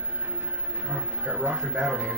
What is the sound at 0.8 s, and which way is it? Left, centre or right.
Speech, right.